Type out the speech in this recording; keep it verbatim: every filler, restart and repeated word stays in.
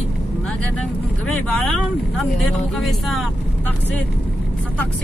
Magandang gabi, bayan. Nandito po kami sa taxi. Sa taxi.